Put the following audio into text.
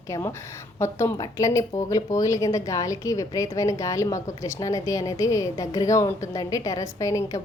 ఎక్కాము. మొత్తం బట్టలన్నీ పోగులు పోగుల కింద గాలికి, విపరీతమైన గాలి. మాకు కృష్ణానది అనేది దగ్గరగా ఉంటుందండి. టెర్రస్ పైన ఇంకా.